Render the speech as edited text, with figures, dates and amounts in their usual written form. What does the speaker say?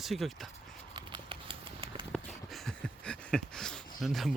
여기 있다. 맨날.